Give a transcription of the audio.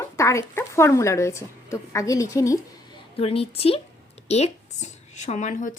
তার একটা ফর্মুলা রয়েছে। তো আগে লিখে নিই, ধরে নিচ্ছি এক্স সমান হচ্ছে।